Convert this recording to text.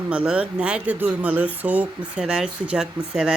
Nerede durmalı, soğuk mu sever, sıcak mı sever?